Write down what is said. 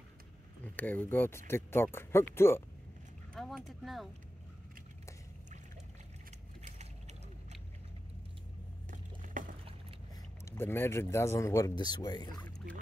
Okay, we go to TikTok. I want it now. The magic doesn't work this way.